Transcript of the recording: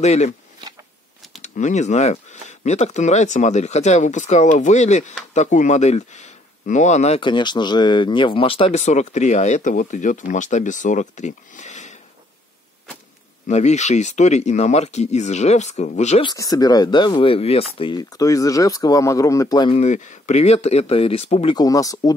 Модели. Ну, не знаю. Мне так-то нравится модель. Хотя выпускала Вэлли такую модель. Но она, конечно же, не в масштабе 43, а это вот идет в масштабе 43. Новейшая история иномарки из Ижевска. В Ижевске собирают, да, Весты? Кто из Ижевска, вам огромный пламенный привет. Это республика у нас.